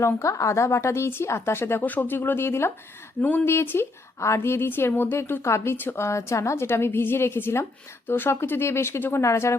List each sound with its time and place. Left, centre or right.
0.0 s a woman's voice: left
3.2 s a woman's voice: left
6.1 s a woman's voice: left